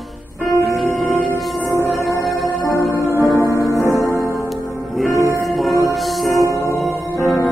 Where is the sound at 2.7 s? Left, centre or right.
Left.